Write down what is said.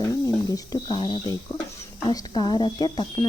ನಿಮ್ಗೆ ಎಷ್ಟು ಖಾರ ಬೇಕು ಅಷ್ಟು ಖಾರಕ್ಕೆ ತಕ್ಕನ.